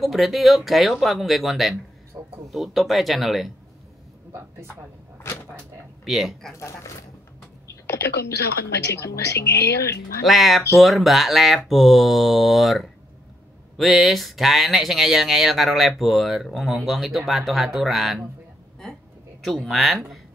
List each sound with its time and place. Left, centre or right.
0.0 s speech: centre
2.1 s a sound: right
2.5 s speech: centre
6.0 s speech: centre
6.6 s speech: left
7.8 s a sound: left
8.9 s speech: left
10.2 s speech: centre
19.4 s speech: centre